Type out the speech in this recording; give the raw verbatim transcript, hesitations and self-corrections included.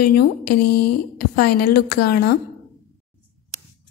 കഴിഞ്ഞു. ഇനി final look കാണാം.